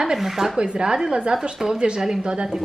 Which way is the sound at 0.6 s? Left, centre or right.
Right.